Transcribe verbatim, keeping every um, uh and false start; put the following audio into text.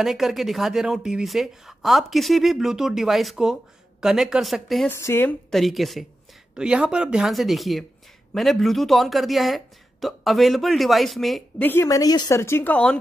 Connect करके दिखा दे रहा हूँ टीवी से। आप किसी भी ब्लूटूथ डिवाइस को कनेक्ट कर सकते हैं सेम तरीके से। तो यहाँ पर आप ध्यान से देखिए, मैंने ब्लूटूथ ऑन कर दिया है। तो अवेलेबल डिवाइस में देखिए मैंने ये सर्चिंग का ऑन।